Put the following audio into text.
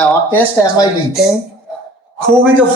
Test FID খুবই তো।